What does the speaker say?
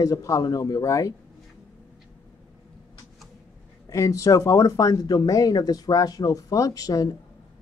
Is a polynomial, right? And so if I want to find the domain of this rational function,